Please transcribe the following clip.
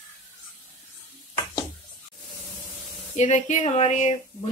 ये देखिए हमारी ये।